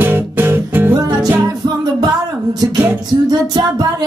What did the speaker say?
Well, I tried from the bottom to get to the top, but